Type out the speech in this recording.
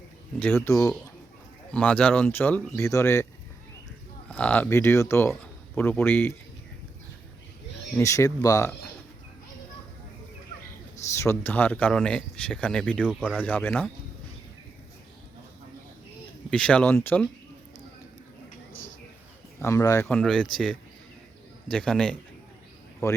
যেহেতু মাজার অঞ্চল, ভিতরে ভিডিও তো পুরোপুরি নিষেধ বা শ্রদ্ধার কারণে সেখানে ভিডিও করা যাবে না। বিশাল অঞ্চল। আমরা এখন রয়েছে যেখানে।